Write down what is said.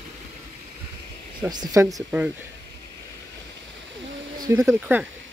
So that's the fence that broke. See, look at the crack.